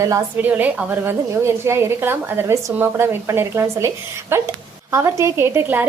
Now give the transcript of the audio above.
Last வீடியோலே அவர் வந்து new என்ட்ரியாக இருக்கலாம், otherwise சும்மா கூட வெயிட் பண்ணிருக்கலாம்னு சொல்லி. பட் அவர்கிட்டயே கேட்டு.